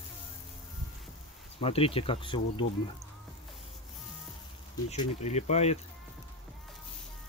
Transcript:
Смотрите, как все удобно. Ничего не прилипает.